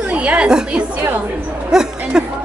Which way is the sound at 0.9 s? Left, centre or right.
Right.